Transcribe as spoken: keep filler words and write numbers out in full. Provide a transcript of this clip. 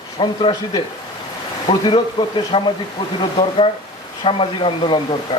সন্ত্রাসীদের প্রতিরোধ করতে সামাজিক প্রতিরোধ দরকার, সামাজিক আন্দোলন দরকার।